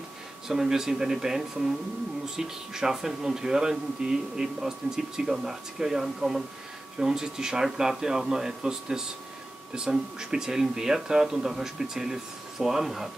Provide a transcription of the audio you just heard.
Sondern wir sind eine Band von Musikschaffenden und Hörenden, die eben aus den 70er und 80er Jahren kommen. Für uns ist die Schallplatte auch noch etwas, das einen speziellen Wert hat und auch eine spezielle Form hat.